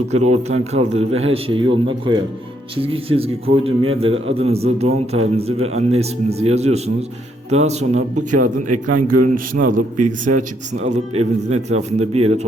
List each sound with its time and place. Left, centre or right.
0.3 s a man's voice: right
8.6 s a man's voice: right
9.2 s a man's voice: right